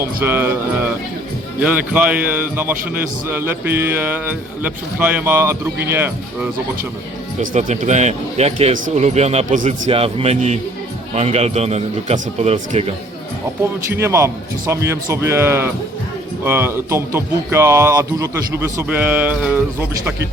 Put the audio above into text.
Że jeden kraj na maszyny jest lepszym krajem, a drugi nie. Zobaczymy. To ostatnie pytanie. Jakie jest ulubiona pozycja w menu Mangaldone Lukasa Podolskiego? A powiem Ci, nie mam. Czasami jem sobie tą bułkę, a dużo też lubię sobie zrobić taki.